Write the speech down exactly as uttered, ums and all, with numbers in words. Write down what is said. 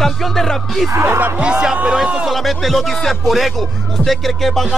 Campeón de Rapquicia. De Rapquicia, pero eso solamente lo dice por ego. ¿Usted cree que va a ganar?